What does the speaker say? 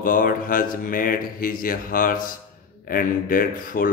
God has made his harsh and dreadful.